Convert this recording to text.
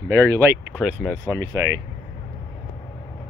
Very late Christmas, let me say.